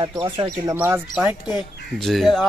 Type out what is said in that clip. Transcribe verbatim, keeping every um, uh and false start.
तो असर की नमाज पढ़ के जी। फिर।